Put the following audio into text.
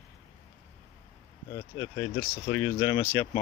Evet, epeydir 0-100 denemesi yapmadım.